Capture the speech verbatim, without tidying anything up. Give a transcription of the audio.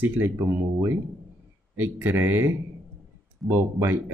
លេខប្រាំមួយ x ការ៉េបូក បី